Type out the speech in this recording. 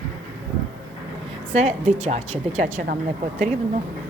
Це дитяче. Дитяче нам не потрібно.